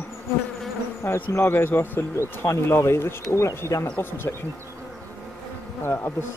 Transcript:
Some larvae as well, so little tiny larvae. They're all actually down that bottom section. Other